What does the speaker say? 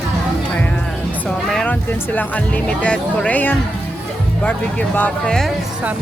Ayan. So, meron din silang unlimited Korean barbecue buffet. Sa